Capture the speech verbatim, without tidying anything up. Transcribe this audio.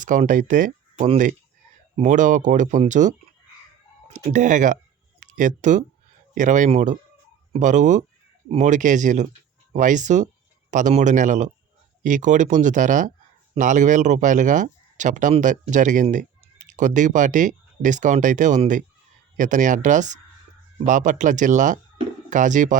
Discount అయితే ఉంది. మూడవ కోడిపుంజు డేగ, ఎత్తు ఇరవై మూడు, బరువు మూడు కేజీలు, వయసు పదమూడు నెలలు. ఈ కోడిపుంజు ధర నాలుగు వేల రూపాయలుగా చెప్పడం జరిగింది. కొద్దిపాటి డిస్కౌంట్ అయితే ఉంది. ఇతని అడ్రస్ బాపట్ల జిల్లా కాజీపా.